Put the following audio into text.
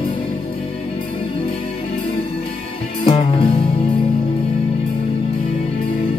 (no speech)